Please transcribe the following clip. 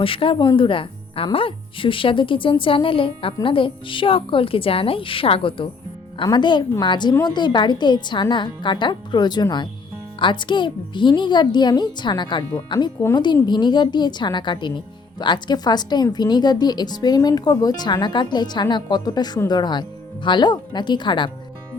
নমস্কার বন্ধুরা, আমার সুস্বাদু কিচেন চ্যানেলে আপনাদের সকলকে জানাই স্বাগত। আমাদের মাঝে মধ্যেই বাড়িতে ছানা কাটার প্রয়োজন হয়। আজকে ভিনিগার দিয়ে আমি ছানা কাটবো। আমি কোনো দিন ভিনিগার দিয়ে ছানা কাটিনি, তো আজকে first time vinegar দিয়ে এক্সপেরিমেন্ট করব ছানা কাটলে ছানা কতটা সুন্দর হয়, ভালো নাকি খারাপ।